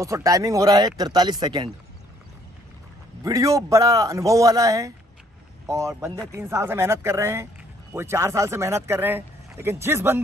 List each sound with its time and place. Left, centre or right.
0.0 s speech: centre
3.3 s speech: centre